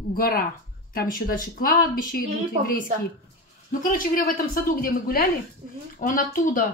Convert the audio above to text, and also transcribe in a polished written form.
Гора. Там еще дальше кладбище идут еврейские. Да. Ну, короче говоря, в этом саду, где мы гуляли, он оттуда.